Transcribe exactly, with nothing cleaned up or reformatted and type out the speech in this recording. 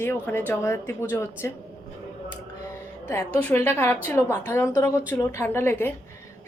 ওখানে জগদ্ধাত্রী পুজো হচ্ছে। তো এত শরীরটা খারাপ ছিল, মাথা যন্ত্রণা করছিল ঠান্ডা লেগে।